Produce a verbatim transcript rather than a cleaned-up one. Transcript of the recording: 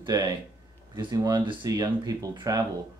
Day because he wanted to see young people travel.